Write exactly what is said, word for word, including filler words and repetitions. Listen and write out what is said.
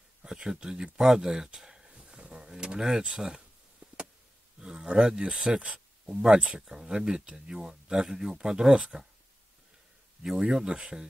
А чуть ли не падает, является ранний секс у мальчиков. Заметьте, не у, даже не у подростков, не у юношей.